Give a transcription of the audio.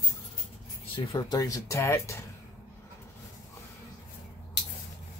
See if everything's intact.